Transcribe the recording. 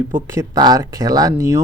বিপক্ষে তার খেলা নিয়েও।